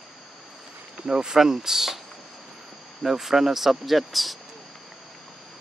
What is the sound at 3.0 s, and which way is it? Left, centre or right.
Speech, centre.